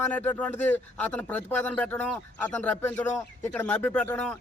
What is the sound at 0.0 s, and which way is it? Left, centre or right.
Speech, centre.